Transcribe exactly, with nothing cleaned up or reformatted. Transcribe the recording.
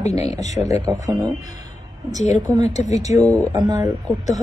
নাই আসলে কখনো যে এরকম একটা ভিডিও আমার করতে হবে।